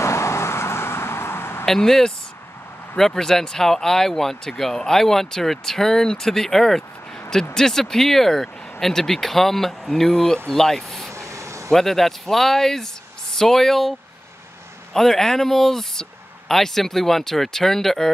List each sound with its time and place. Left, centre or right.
0.0 s vehicle: left
1.7 s speech: centre
11.1 s a sound: right
11.7 s speech: centre
15.0 s speech: centre